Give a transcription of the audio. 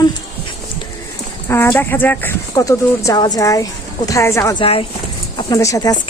দেখা যাক কত দূর যাওয়া যায়, কোথায় যাওয়া যায়। আপনাদের সাথে আজকে।